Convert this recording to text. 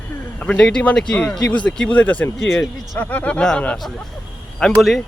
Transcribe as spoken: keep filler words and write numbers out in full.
আপনি নেগেটিভ মানে কি কি বুঝতে কি বুঝাইতেছেন কি? না না, আসলে আমি বলি।